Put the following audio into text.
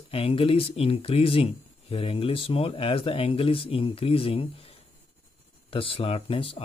Angle is increasing, here angle is small, as the angle is increasing, the slantness